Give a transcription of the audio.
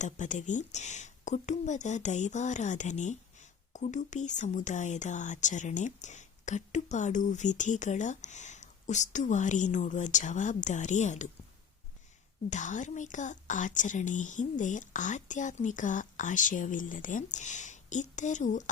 ಪದವಿ, ಕುಟುಂಬದ ದೈವಾರಾಧನೆ, ಕುಡುಪಿ ಸಮುದಾಯದ ಆಚರಣೆ, ಕಟ್ಟುಪಾಡು ವಿಧಿಗಳ ಉಸ್ತುವಾರಿ ನೋಡುವ ಜವಾಬ್ದಾರಿ ಅದು. ಧಾರ್ಮಿಕ ಆಚರಣೆ ಹಿಂದೆ ಆಧ್ಯಾತ್ಮಿಕ ಆಶಯವಿಲ್ಲದೆ ಇದ್ದರೂ.